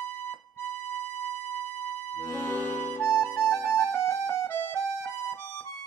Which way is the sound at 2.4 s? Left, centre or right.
Left.